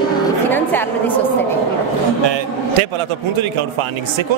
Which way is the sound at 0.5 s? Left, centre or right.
Centre.